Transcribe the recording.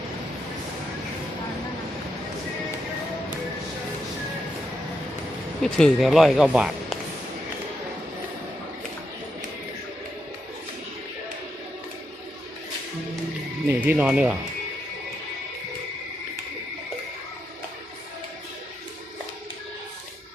คือถืกแต่ 100 กว่าบาท นี่ที่นอนนี่หว่า